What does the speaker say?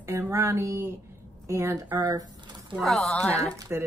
And Ronnie and our plus pack that